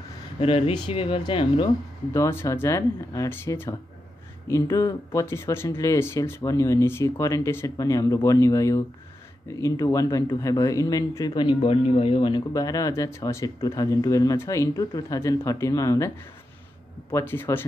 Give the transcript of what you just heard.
र receivable चाहिँ हाम्रो 10,800 छ। इन्टु 25%ले सेल्स बढ्ने भनेपछि करेन्ट एसेट पनि हाम्रो बढ्ने भयो, इन्टु 1.25 भयो। इन्भेन्ट्री पनि बढ्ने भयो भनेको 12,600 2012मा छ, इन्टु 2013मा आउँदा 25%।